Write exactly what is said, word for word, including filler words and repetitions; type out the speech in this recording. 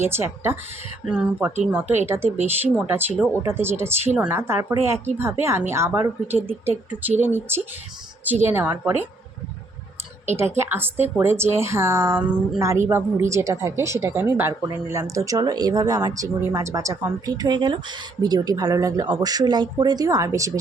একটা পটির মতো, এটাতে বেশি মোটা ছিল, ওটাতে যেটা ছিল না। তারপরে একইভাবে আমি আবারও পিঠের দিকটা একটু চিড়ে নিচ্ছি। চিড়ে নেওয়ার পরে এটাকে আস্তে করে যে নাড়ি বা ভুঁড়ি যেটা থাকে সেটাকে আমি বার করে নিলাম। তো চলো, এভাবে আমার চিংড়ি মাছ বাছা কমপ্লিট হয়ে গেল। ভিডিওটি ভালো লাগলে অবশ্যই লাইক করে দিও আর বেশি বেশি।